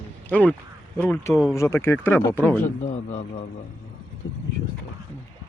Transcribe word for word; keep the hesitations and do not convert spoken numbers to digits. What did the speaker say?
Руль, руль то вже такий, як треба, Ну, так тут правильно? Вже, да, да, да, да, да. Тут нічого страшного.